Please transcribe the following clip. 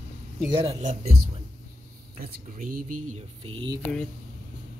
You gotta love this one. That's gravy, your favorite.